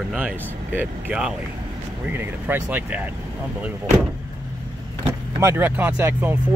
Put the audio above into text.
Nice. Good golly. Where are you gonna get a price like that? Unbelievable. My direct contact phone,